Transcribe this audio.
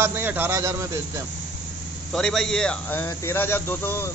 बात नहीं, 18,000 में बेचते हैं। सॉरी भाई, ये 13,200।